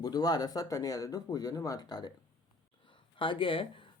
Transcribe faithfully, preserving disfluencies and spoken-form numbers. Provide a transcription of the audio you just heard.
ಬುಧವಾರ ಸಹ ತನಿ ಎರೆದು ಪೂಜೆಯನ್ನು ಮಾಡ್ತಾರೆ. ಹಾಗೆ.